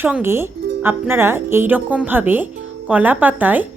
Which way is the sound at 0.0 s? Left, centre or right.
Centre.